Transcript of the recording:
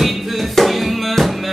Perfume.